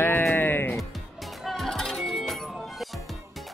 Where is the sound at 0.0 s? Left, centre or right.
Left.